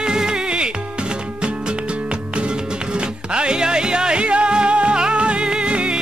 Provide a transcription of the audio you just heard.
Ay, ay, ay, ay.